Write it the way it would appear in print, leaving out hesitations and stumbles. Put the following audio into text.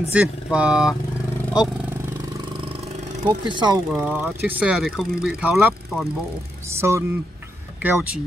Zin và ốc cốp phía sau của chiếc xe thì không bị tháo lắp, toàn bộ sơn keo chỉ.